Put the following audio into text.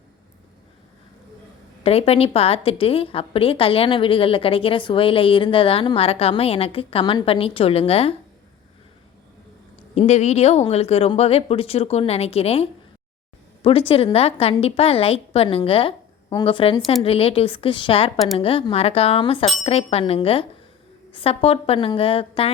Try பண்ணி பார்த்துட்டு அப்படியே கல்யாண வீடுகளில் கிடைக்கிற சுவையில் இருந்ததான்னு மறக்காமல் எனக்கு கமெண்ட் பண்ணி சொல்லுங்கள். இந்த வீடியோ உங்களுக்கு ரொம்பவே பிடிச்சிருக்குன்னு நினைக்கிறேன். பிடிச்சிருந்தா கண்டிப்பாக லைக் பண்ணுங்கள். உங்கள் ஃப்ரெண்ட்ஸ் அண்ட் ரிலேட்டிவ்ஸ்க்கு ஷேர் பண்ணுங்கள். மறக்காமல் சப்ஸ்கிரைப் பண்ணுங்கள். சப்போர்ட் பண்ணுங்கள்.